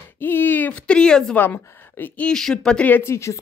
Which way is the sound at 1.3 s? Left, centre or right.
Left.